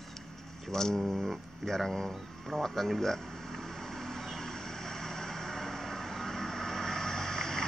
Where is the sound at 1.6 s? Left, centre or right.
Centre.